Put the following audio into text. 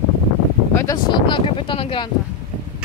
Это судно капитана Гранта.